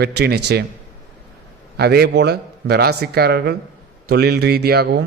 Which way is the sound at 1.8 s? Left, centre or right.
Right.